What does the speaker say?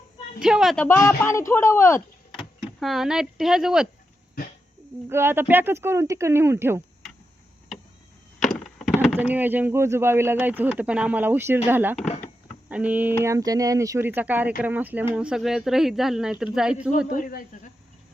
ठेव आता बाळा, पाणी थोडं वत. हां, नाही ह्याचं वत. आता पॅकच करून तिकडं नेऊन ठेव. आमचं नियोजन गोजूबावीला जायचं होतं, पण आम्हाला उशीर झाला आणि आमच्या ज्ञानेश्वरीचा कार्यक्रम असल्यामुळं सगळ्याच रहित झालं, नाही तर जायचं होतं.